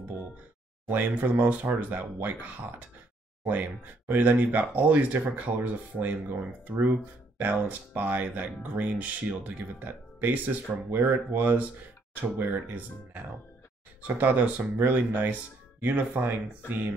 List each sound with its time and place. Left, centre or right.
0.8 s speech: right